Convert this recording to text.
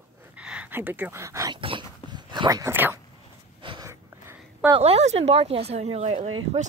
Hi, big girl. Hi. Come on, let's go. Well, Layla's been barking at us here lately.